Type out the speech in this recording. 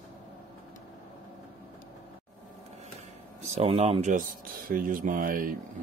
So now I'm just use my